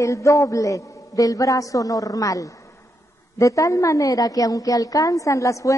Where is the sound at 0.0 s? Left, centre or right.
Left.